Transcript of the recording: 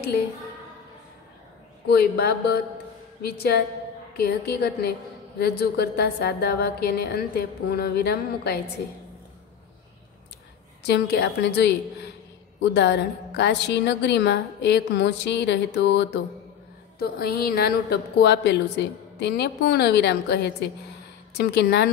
એટલે કોઈ બાબત, વિચાર કે હકીકતને રજૂ કરતા સાદા વાક્યને અંતે પૂર્ણવિરામ મુકાય છે. જેમ કે આપણે જોઈએ ઉદાહરણ, કાશી નગરીમાં એક મોચી રહેતો હતો. તો અહીં નાનું ટપકું આપેલું છે, તેને પૂર્ણવિરામ કહે છે. જેમ કે નાનું.